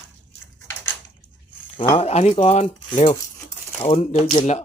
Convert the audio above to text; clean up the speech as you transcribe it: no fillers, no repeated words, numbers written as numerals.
เอาอันนี้ก่อนเร็ว เอาเดี๋ยวเย็นแล้ว